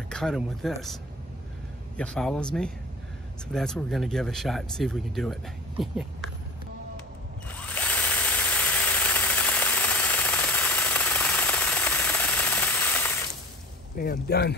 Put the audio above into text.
Cut them with this. You follows me? So that's what we're gonna give a shot and see if we can do it. I am done.